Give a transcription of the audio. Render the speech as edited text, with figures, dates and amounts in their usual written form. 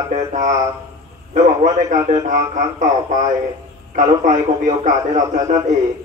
เดินทาง และหวังว่าในการเดินทางครั้งต่อไป การรถไฟคงมีโอกาสได้รับใช้ท่านอีก